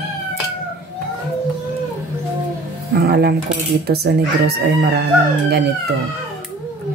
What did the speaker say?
Ang alam ko dito sa Negros ay maraming ganito.